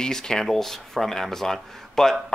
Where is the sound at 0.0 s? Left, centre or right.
Centre.